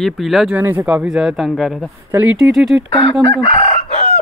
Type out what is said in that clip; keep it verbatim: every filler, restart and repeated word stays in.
ये पीला जो है ना इसे काफ़ी ज़्यादा तंग कर रहा था। चल eat eat eat eat, come come come.